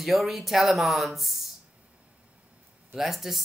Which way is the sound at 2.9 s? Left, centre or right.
Centre.